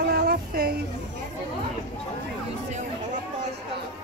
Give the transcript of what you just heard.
Ela fez. Ela posta.